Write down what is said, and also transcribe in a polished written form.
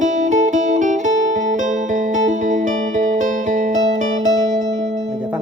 (no speech)